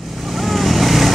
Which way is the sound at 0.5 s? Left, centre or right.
Centre.